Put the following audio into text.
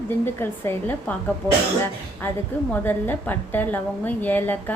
திண்டுக்கல் சைடில் பார்க்க போகிறோங்க. அதுக்கு முதல்ல பட்டை, லவங்கம், ஏலக்காய்,